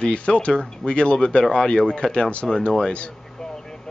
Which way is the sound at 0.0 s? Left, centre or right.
Left.